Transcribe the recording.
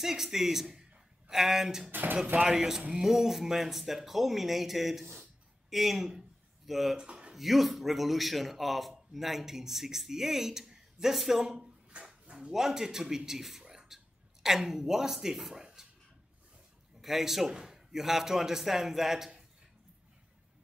60s and the various movements that culminated in the Youth Revolution of 1968, this film wanted to be different and was different. Okay, so you have to understand that.